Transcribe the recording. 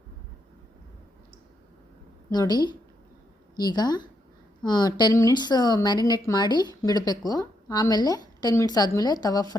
ನೋಡಿ, ಈಗ 10 minutes marinate ಮಾಡಿ ಬಿಡಬೇಕು. ಆಮೇಲೆ 10 ಮಿನಿಟ್ಸ್ ಆದಮೇಲೆ ತವಾ ಫ್ರೈ.